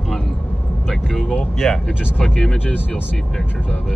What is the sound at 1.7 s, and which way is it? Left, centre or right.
Speech, centre.